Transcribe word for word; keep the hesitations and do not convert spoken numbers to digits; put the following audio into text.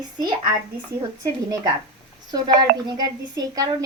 দিছি আর দিছি হচ্ছে ভিনেগার, সোডা আর ভিনেগার দিছি এই কারণে।